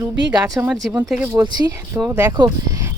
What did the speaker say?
Ruby গাছ আমার জীবন থেকে বলছি। তো দেখো,